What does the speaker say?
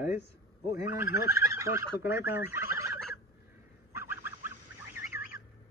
Guys. Oh, hang on, look, look, look what I found.